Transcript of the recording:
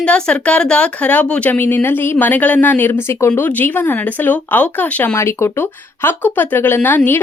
ಸರ್ಕಾರದ ಖರಾಬು ಜಮೀನಿನಲ್ಲಿ ಮನೆಗಳನ್ನು ನಿರ್ಮಿಸಿಕೊಂಡು ಜೀವನ ನಡೆಸಲು ಅವಕಾಶ ಮಾಡಿಕೊಟ್ಟು ಹಕ್ಕುಪತ್ರಗಳನ್ನು.